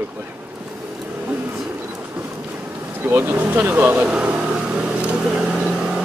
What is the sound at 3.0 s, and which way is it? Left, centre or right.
Speech, right.